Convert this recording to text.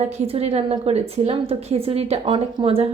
খিচুড়ি রান্না করেছিলাম, তো খিচুড়িটা অনেক মজা।